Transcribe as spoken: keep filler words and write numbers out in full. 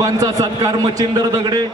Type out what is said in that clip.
सत्कार मच्छिंदर दगडे.